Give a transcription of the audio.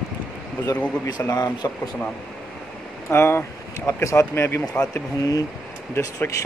बुज़ुर्गों को भी सलाम, सबको सलाम। आपके साथ मैं अभी मुखातिब हूँ डिस्ट्रिक्ट।